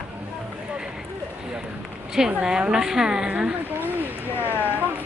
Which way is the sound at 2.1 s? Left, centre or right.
Centre.